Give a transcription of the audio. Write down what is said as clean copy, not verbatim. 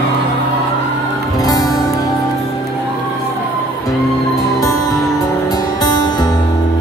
(no speech)